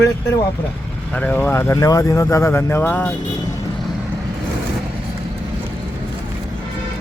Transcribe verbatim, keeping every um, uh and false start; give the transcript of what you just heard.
वेळेत तरी वापरा. अरे वा, धन्यवाद विनोद दादा, धन्यवाद.